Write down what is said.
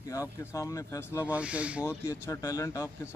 कि आपके सामने फैसलाबाद का एक बहुत ही अच्छा टैलेंट आपके।